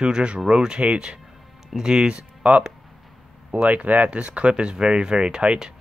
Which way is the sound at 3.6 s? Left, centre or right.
Right.